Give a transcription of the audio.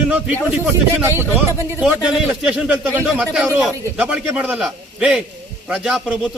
324 section ಹಾಕ್ಬಿಟ್ಟು court ನಲ್ಲಿ ಇಲ್ಲ ಸ್ಟೇಷನ್ ಬೇಲ್ ತಗೊಂಡು ಮತ್ತೆ ಅವರು ದಬ್ಬಾಳಿಕೆ ಮಾಡ್ದಲ್ಲ. ರೇ, ಪ್ರಜಾಪ್ರಭುತ್ವ.